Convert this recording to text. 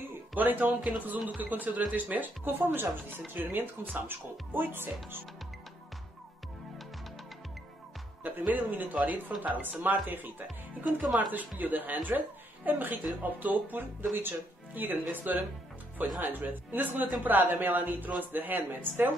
Bora então a um pequeno resumo do que aconteceu durante este mês? Conforme já vos disse anteriormente, começámos com 8 séries. Na primeira eliminatória defrontaram-se a Marta e a Rita. Enquanto que a Marta escolheu The 100, a Rita optou por The Witcher. E a grande vencedora foi The 100. Na segunda temporada, a Melanie trouxe The Handmaid's Tale.